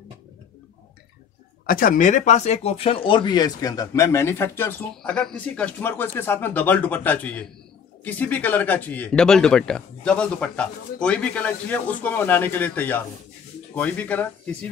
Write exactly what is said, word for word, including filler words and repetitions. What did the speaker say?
अच्छा, मेरे पास एक ऑप्शन और भी है इसके अंदर, मैं मैन्युफैक्चरर्स हूँ। अगर किसी कस्टमर को इसके साथ में डबल दुपट्टा चाहिए, किसी भी कलर का चाहिए, डबल दुपट्टा, डबल दुपट्टा कोई भी कलर चाहिए उसको मैं बनाने के लिए तैयार हूँ। कोई भी कलर किसी।